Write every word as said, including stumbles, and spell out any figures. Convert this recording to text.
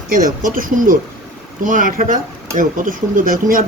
এ দেখো কত সুন্দর তোমার আঠাটা, দেখো কত সুন্দর। দেখো তুমি আর।